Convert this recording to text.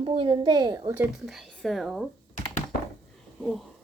보이는데 어쨌든 다 있어요. 오.